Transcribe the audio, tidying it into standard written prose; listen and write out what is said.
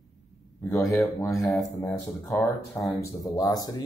We go ahead, 1/2 the mass of the car times the velocity.